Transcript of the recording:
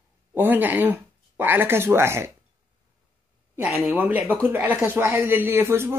وهن يعني وعلى كاس واحد، يعني وملعبه كله على كاس واحد، للي يفوز به.